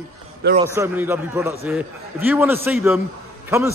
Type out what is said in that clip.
There are so many lovely products here. If you want to see them, come and